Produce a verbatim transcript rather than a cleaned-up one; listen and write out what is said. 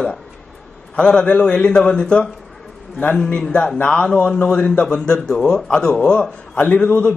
ಹಾಗಾದ್ರೆ ಅದೆಲ್ಲವೂ ಎಲ್ಲಿಂದ ಬಂದಿತ್ತು? ನನ್ನಿಂದ, ನಾನು ಅನ್ನುವುದರಿಂದ ಬಂದದ್ದು. ಅದು ಅಲ್ಲಿರುವುದು.